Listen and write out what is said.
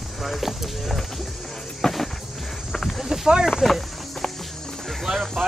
There's a fire pit. Just light a fire.